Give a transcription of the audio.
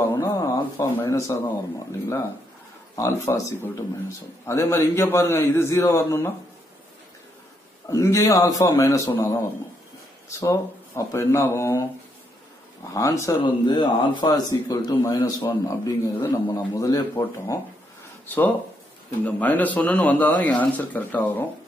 ஆகும்னா ஆல்ஃபா மைனஸாக தான் வரணும் இல்லைங்களா? Alpha equal to -1. அதே மாதிரி இங்கே பாருங்க, இது ஜீரோ வரணும்னா இங்கேயும் ஆல்ஃபா மைனஸ் ஒன்னாக தான் வரணும். ஸோ அப்போ என்ன ஆகும்? ஆன்சர் வந்து alpha is equal to -1 அப்படிங்கிறத நம்ம நான் முதலே போட்டோம். ஸோ இந்த மைனஸ் ஒன்னுன்னு வந்தால் தான் இங்கே ஆன்சர் கரெக்டாக வரும்.